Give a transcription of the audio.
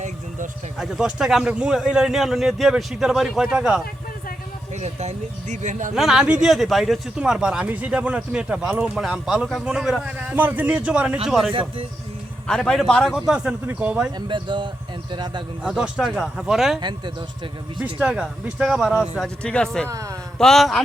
একজন 10 টাকা। আচ্ছা 10 টাকা আমরা এই নিয়ে নিয়ে দিয়ে শিকদার বাড়ি কয় টাকা? এটা তাই দিবেন। না না আমি দিয়ে দিই, বাইরে হচ্ছে তোমার বার, আমি সেটা মনে হয় তুমি একটা ভালো মানে ভালো কাজ মনে করে তোমার যে ন্যায্য ভাড়া ন্যায্য ভাড়া। আরে বাইরে ভাড়া কত আছে না তুমি কও ভাই? এমবে এনতে আধা ঘন্টা 10 টাকা। হ্যাঁ পরে হেনতে 10 টাকা, 20 টাকা, 20 টাকা ভাড়া আছে। আচ্ছা ঠিক আছে। তো।